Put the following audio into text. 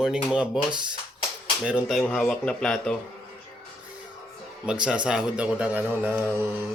Morning, mga boss. Meron tayong hawak na plato. Magsasahod ako ng.